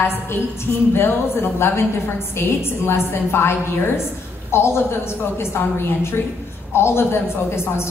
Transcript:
18 bills in 11 different states in less than 5 years. All of those focused on reentry, all of them focused on